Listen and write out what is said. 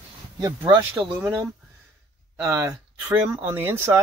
You have brushed aluminum trim on the inside.